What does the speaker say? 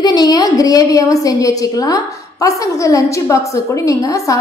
இதை நீங்கள் கிரேவியாகவும் செஞ்சு வச்சுக்கலாம். பசங்களுக்கு லஞ்சு பாக்ஸு கூட நீங்கள்.